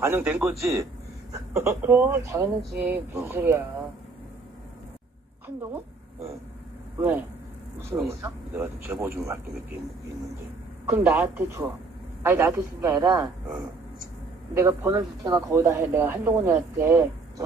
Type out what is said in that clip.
반영된 거지? 그럼 당연하지. 무슨 소리야. 한동훈? 응. 왜? 무슨 일 있어? 내가 좀 제보 좀 할 게 몇 개 있는데. 그럼 나한테 줘. 아니, 나한테 준 게 아니라 응. 내가 번호 줄 테니까 거기다 해. 내가 한동훈이한테.